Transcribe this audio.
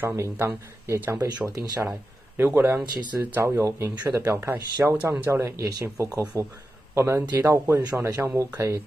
双名单也将被锁定下来。刘国梁其实早有明确的表态，肖战教练也心服口服。我们提到混双的项目，可以。